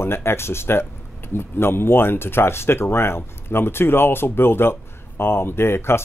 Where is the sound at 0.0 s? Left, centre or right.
Left.